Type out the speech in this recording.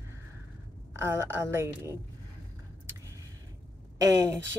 A lady. And she